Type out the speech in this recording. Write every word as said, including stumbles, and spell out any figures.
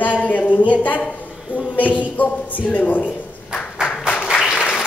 Darle a mi nieta un México sin memoria.